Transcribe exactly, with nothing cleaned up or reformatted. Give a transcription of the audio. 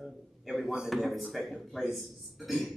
Everyone in their respective places.